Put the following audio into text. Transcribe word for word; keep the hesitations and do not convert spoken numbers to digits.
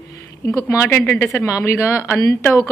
ఇంకొక మాట ఏంటంటే సార్, మామూలుగా అంత ఒక.